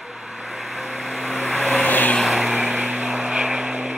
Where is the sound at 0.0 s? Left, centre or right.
Centre.